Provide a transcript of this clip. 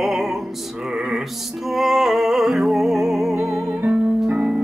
Солнце встает.